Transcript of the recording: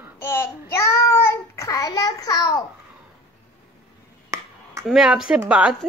जाओ खाना खाओ। मैं आपसे बात।